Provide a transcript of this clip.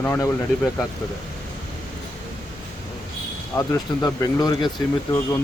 ಚುನಾವಣೆಗಳು ನಡಿಬೇಕಾಗ್ತದೆ. ಆ ದೃಷ್ಟಿಯಿಂದ ಬೆಂಗಳೂರಿಗೆ ಸೀಮಿತವಾಗಿ ಒಂದು.